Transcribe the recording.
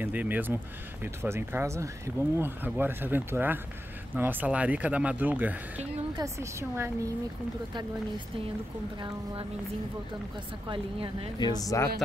Vender mesmo e tu fazer em casa. E vamos agora se aventurar na nossa larica da madruga. Quem nunca assistiu um anime com o protagonista indo comprar um lamenzinho voltando com a sacolinha, né?